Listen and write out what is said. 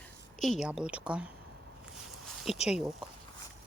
І яблучко, і чайок.